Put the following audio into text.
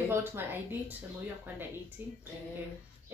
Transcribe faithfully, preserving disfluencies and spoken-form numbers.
About my I D, tuseme huyo ako under eighteen. Eh.